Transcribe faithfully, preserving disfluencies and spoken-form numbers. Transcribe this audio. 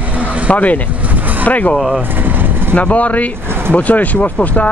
Va bene, prego Naborri, Boccioni si può spostare.